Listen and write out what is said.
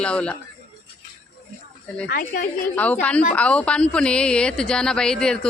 ಅವಲ ಅವು ಪನ್ಪುನಿ ಏತ್ ಜನ ಬೈದಿರ್ತು.